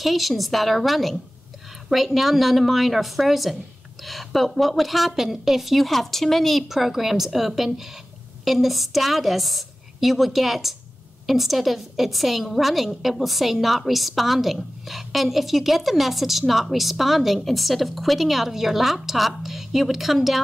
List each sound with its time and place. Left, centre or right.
0.0 s a woman's voice: centre